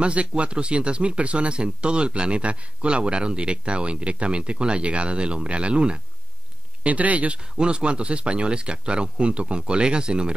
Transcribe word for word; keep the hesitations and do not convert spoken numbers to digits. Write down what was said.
Más de cuatrocientas mil personas en todo el planeta colaboraron directa o indirectamente con la llegada del hombre a la Luna. Entre ellos, unos cuantos españoles que actuaron junto con colegas de numerosos